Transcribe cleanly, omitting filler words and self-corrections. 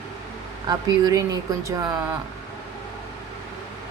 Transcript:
ఆ ప్యూరీని కొంచెం.